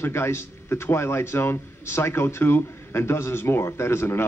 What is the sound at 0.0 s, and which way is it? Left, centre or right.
A man's voice, left.